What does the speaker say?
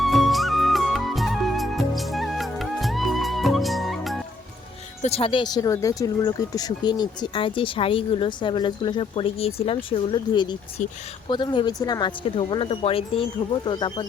তো ছাদে এসে রোদে চুলগুলোকে একটু শুকিয়ে নিচ্ছি, আর যে শাড়িগুলো ব্লাউজগুলো সব পরে গিয়েছিলাম সেগুলো ধুয়ে দিচ্ছি। প্রথম ভেবেছিলাম আজকে ধোবো না, তো পরের দিনই ধোবো। তো তারপর।